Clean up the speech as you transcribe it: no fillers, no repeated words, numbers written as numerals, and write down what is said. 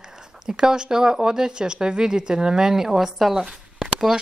I kao što je ova odeća što je vidite na meni ostala.